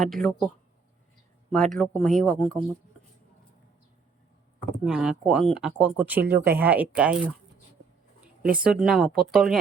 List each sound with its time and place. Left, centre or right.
0.0 s speech: centre
1.5 s speech: centre
4.9 s speech: centre
6.2 s speech: right
6.5 s speech: centre
8.4 s speech: right
8.6 s speech: centre